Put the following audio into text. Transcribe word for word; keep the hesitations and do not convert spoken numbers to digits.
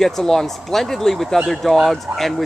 Gets along splendidly with other dogs and with